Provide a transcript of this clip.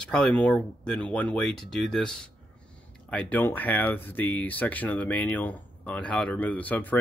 There's probably more than one way to do this. I don't have the section of the manual on how to remove the subframe.